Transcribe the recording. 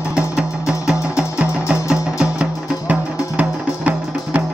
(no speech)